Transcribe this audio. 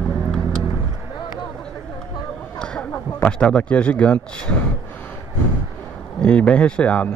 O pastel daqui é gigante e bem recheado.